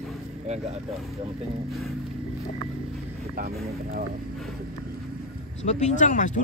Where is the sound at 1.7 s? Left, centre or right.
Centre.